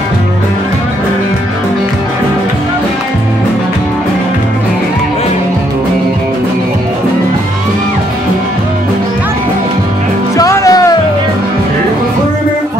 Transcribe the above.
Johnny!